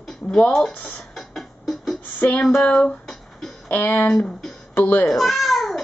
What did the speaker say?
Waltz, Sambo, and Blue.